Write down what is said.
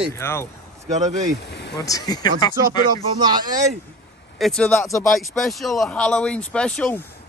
Hell. It's got to be. And to top it off from that, eh? It's a That's a Bike special, a Halloween special.